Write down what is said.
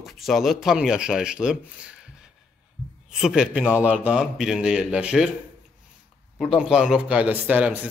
Kupçalı, tam yaşayışlı super binalardan birində yerləşir. Buradan planirovka ilə istəyirəm.